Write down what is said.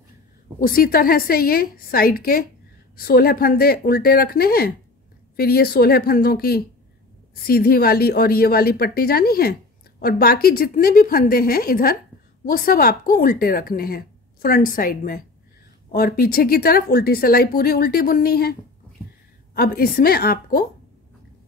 उसी तरह से ये साइड के 16 फंदे उल्टे रखने हैं, फिर ये 16 फंदों की सीधी वाली और ये वाली पट्टी जानी है, और बाकी जितने भी फंदे हैं इधर वो सब आपको उल्टे रखने हैं फ्रंट साइड में, और पीछे की तरफ उल्टी सिलाई पूरी उल्टी बुननी है। अब इसमें आपको